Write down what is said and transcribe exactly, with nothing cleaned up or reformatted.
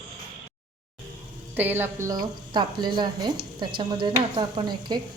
तेल आपलं तापलेलं आहे, त्याच्यामध्ये ना आता आपण एक एक.